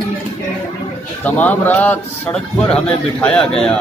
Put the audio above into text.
तमाम रात सड़क पर हमें बिठाया गया।